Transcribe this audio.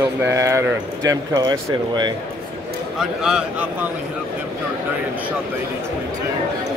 That or Demko, I stayed away. I finally hit up Demko today and shot the AD22.